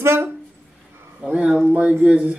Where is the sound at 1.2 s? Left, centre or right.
Centre.